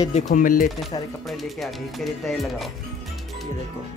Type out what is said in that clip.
ये देखो मिलने इतने सारे कपड़े लेके आ गई, कह रही तय लगाओ। ये देखो।